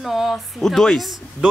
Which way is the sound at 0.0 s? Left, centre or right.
Centre.